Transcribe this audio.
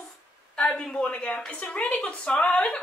I've Been Born Again. It's a really good song. I didn't